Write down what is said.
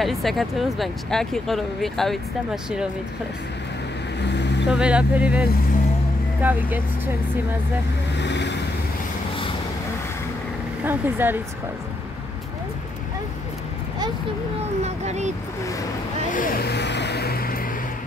არის საქართველოს ბანკში. აქ იყო რომ ვიყავით და მაშინ რომ მითხრეს, რომ ვერაფერი ვერ გავიგეთ ჩემს იმაზე. თანხის დარიცხვაზე. ეს უფრო მაგარი აი ეს.